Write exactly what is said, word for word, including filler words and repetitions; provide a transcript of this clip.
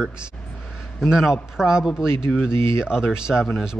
And then I'll probably do the other seven as well.